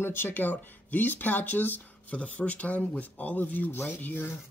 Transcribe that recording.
Going to check out these patches for the first time with all of you right here,